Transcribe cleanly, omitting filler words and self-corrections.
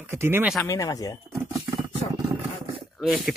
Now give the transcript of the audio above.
Gedine mek sakmene, Mas, ya. Luwih.